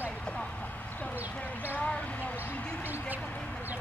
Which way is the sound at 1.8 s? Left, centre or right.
Left.